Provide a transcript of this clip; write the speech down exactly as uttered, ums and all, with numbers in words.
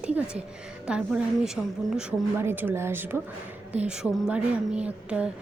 ঠিক আছে? তারপরে আমি সম্পূর্ণ সোমবারে চলে আসবো। তো সোমবারে আমি একটা।